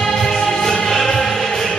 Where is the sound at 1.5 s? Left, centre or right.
Left.